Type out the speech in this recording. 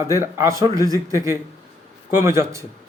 তাদের আসল রিজিক থেকে কমে যাচ্ছে।